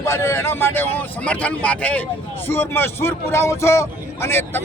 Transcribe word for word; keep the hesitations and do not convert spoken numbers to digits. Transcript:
એના માટે હું સમર્થન માટે સુરમાં સુર પુરાવું છું અને.